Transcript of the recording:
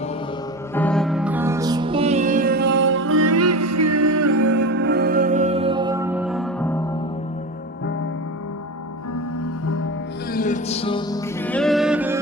Because we're only human. It's okay.